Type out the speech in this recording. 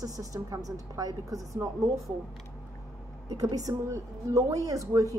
System comes into play because it's not lawful. There could be some lawyers working.